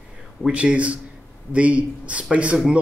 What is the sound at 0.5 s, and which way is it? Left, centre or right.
Speech, right.